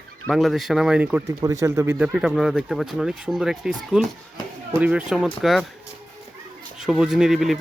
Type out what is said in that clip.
বাংলাদেশ সেনাবাহিনী কর্তৃক পরিচালিত বিদ্যাপীঠ। আপনারা দেখতে পাচ্ছেন অনেক সুন্দর একটি স্কুল, পরিবেশ চমৎকার, সবুজ নিরিবিলি।